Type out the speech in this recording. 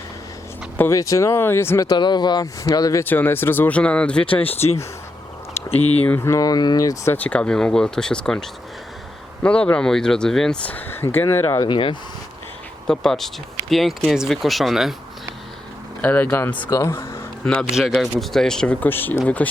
Powiecie, no jest metalowa, ale wiecie, ona jest rozłożona na dwie części i no nie za ciekawie mogło to się skończyć. No dobra, moi drodzy, więc generalnie to patrzcie, pięknie jest wykoszone, elegancko na brzegach, bo tutaj jeszcze.